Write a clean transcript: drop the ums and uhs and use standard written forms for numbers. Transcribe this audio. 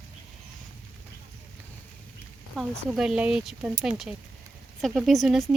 पाऊस उघडला, यायची पण पंचायत. सगळं भिजूनच.